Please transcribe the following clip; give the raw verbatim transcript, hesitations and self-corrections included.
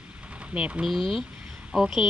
แบบนี้ โอเค